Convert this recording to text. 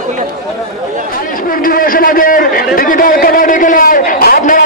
খালিশপুর যুব সমাজের ডিজিটাল কাবাডি খেলায় আপনারা।